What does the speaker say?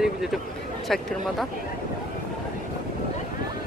Gösterebilirim çaktırmadan.